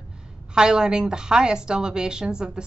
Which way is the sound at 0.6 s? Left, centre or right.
Centre.